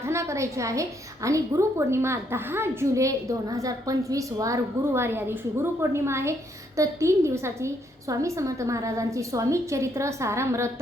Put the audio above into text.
प्रार्थना करायची आहे. आणि गुरुपौर्णिमा 10 जुलै 2025, वार गुरुवार, या दिवशी गुरुपौर्णिमा आहे. तर 3 दिवसाची स्वामी समर्थ महाराजांची स्वामी चरित्र सारामृत.